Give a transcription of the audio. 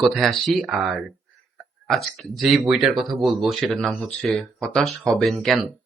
কথায় আসি। আর আজকে যেই বইটার কথা বলবো সেটার নাম হচ্ছে হতাশ হবেন কেন।